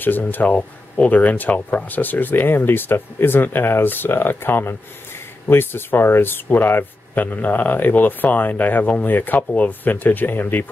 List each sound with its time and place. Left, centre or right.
0.0 s speech: left